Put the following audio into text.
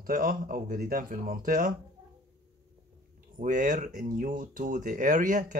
أو جديدان في المنطقة. Were new to the area.